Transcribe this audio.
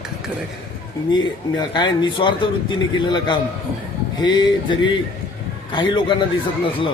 काय निस्वार्थ वृत्तीने केलेलं काम हे जरी काही लोकांना दिसत नसलं.